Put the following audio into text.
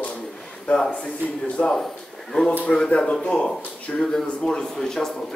Та сесійної зали, воно приведе до того, що люди не зможуть своєчасно.